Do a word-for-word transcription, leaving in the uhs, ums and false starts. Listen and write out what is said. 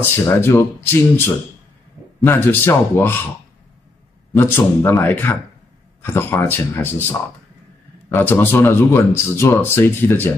起来就精准，那就效果好。那总的来看，他的花钱还是少的。啊，怎么说呢？如果你只做 C T 的检。